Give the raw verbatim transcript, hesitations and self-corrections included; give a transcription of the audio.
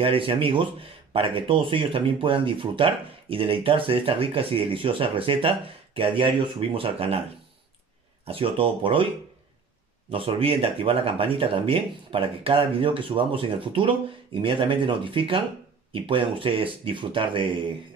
Y amigos para que todos ellos también puedan disfrutar y deleitarse de estas ricas y deliciosas recetas que a diario subimos al canal. Ha sido todo por hoy. No se olviden de activar la campanita también para que cada video que subamos en el futuro inmediatamente notifican y puedan ustedes disfrutar de,